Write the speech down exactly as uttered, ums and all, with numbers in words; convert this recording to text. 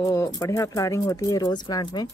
बढ़िया फ्लावरिंग होती है रोज़ प्लांट में।